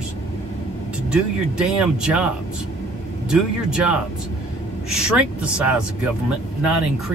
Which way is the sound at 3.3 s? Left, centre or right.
Centre.